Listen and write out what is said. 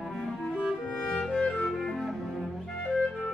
(no speech)